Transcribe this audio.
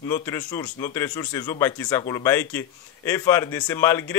Notre source ezobakisa koloba eke FARDC malgré.